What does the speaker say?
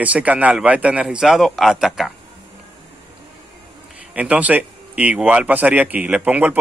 Ese canal va a estar energizado hasta acá. Entonces, igual pasaría aquí. Le pongo el